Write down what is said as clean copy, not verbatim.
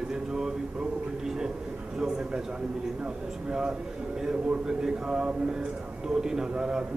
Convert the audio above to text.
जो अभी प्रो कबड्डी से जो हमें पहचान मिली ना, उसमें एयरपोर्ट पे देखा हमने 2-3 हज़ार आदमी।